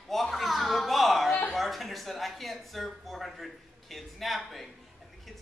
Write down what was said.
Walked into a bar. The bartender said, "I can't serve 400 kids napping." And the kids